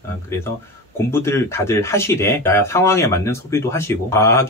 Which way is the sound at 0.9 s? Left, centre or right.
Centre.